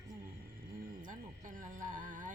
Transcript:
แล้วหนูเป็นอะไร